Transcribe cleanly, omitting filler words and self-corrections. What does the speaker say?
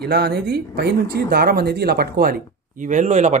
ఇలా అనేది పైనుంచి దారం అనేది ఇలా పట్టుకోవాలి. ఈ వేల్లో ఇలా.